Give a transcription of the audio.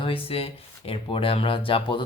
হয়েছে। এরপরে আমরা যা।